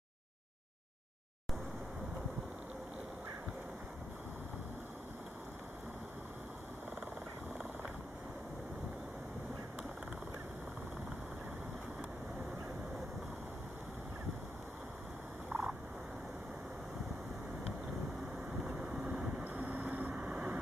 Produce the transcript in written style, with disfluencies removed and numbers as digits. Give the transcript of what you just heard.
(no speech)